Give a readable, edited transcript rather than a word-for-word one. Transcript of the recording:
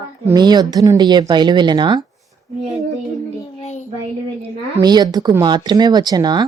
మీ యొద్ద నుండి ఏ బయలు వెళ్ళినా? మీ యొద్ద నుండి బయలు వెళ్ళిన? మీ యొద్దకు మాత్రమే వచ్చెనా?